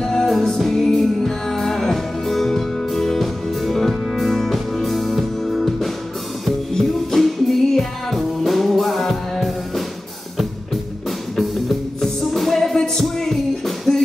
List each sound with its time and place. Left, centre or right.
0.0 s music: centre